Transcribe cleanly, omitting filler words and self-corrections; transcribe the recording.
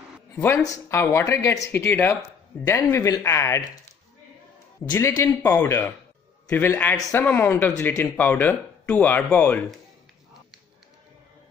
Once our water gets heated up, then we will add gelatin powder. We will add some amount of gelatin powder to our bowl.